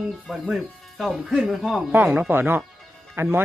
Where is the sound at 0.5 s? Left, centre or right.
Centre.